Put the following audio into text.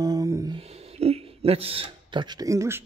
Let's touch the English.